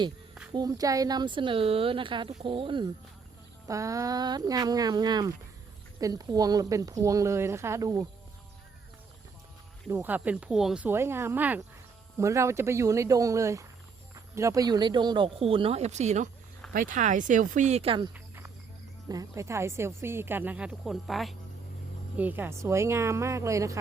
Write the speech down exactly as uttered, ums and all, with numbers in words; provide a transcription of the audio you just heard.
ภูมิใจนำเสนอนะคะ ทุกคน ป๊าดงามงามงาม เป็นพวงเป็นพวงเลยนะคะ ดู ดูค่ะ เป็นพวงสวยงามมาก เหมือนเราจะไปอยู่ในดงเลย เราไปอยู่ในดงดอกคูณเนาะ FC เนาะไปถ่ายเซลฟี่กัน นะไปถ่ายเซลฟี่กันนะคะ ทุกคนไป นี่ค่ะ สวยงามมากเลยนะคะ